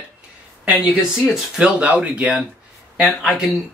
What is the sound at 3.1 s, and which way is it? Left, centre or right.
Speech, centre.